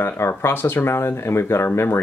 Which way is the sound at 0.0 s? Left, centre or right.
Left.